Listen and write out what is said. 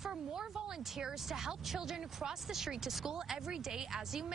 For more volunteers to help children cross the street to school every day, as you